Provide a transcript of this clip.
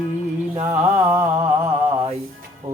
নাই।